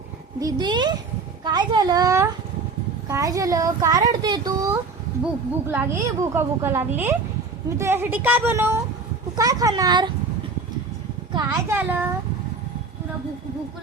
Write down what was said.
दीदी, काय झालं? काय झालं? का रडते तू? भूक भूक लागली, भूका भूका लागली. मी तुझ्यासाठी काय बनवू? तू काय खाणार? काय झालं तुला? भूक भूक.